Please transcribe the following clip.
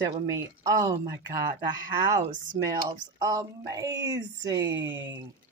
That with me. Oh my God, the house smells amazing.